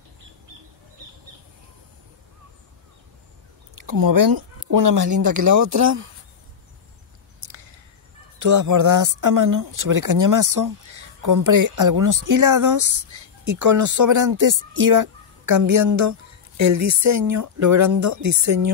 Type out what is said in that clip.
Como ven, una más linda que la otra. Todas bordadas a mano sobre cañamazo. Compré algunos hilados y con los sobrantes iba cambiando el diseño, logrando diseño.